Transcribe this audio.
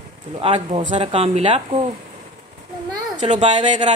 चलो आज बहुत सारा काम मिला आपको। चलो बाय बाय करा।